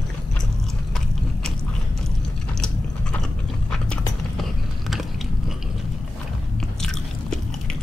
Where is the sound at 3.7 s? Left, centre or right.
Centre.